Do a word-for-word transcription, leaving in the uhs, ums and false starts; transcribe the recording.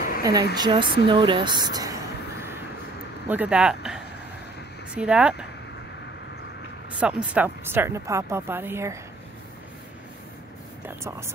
And I just noticed, look at that. See that? Something stop, starting to pop up out of here. That's awesome.